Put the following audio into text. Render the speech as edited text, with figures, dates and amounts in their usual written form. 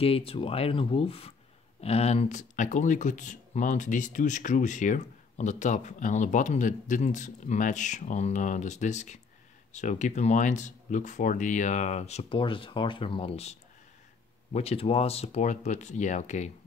Seagate IronWolf, and I only could mount these two screws here on the top, and on the bottom that didn't match on this disc. So keep in mind, look for the supported hardware models, which it was supported, but yeah, okay.